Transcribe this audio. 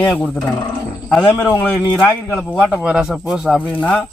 கொடுத்துட்டாங்க. அதேமாதிரி உங்களுக்கு நீ ராக்கெட் கலப்பு ஓட்ட போகிற சப்போஸ் அப்படின்னா.